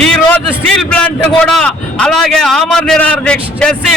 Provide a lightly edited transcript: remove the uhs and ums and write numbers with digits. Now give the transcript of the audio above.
ఈ రోజు steel plant కూడా అలాగే ఆమరణ నిరాహార దీక్ష చేసి.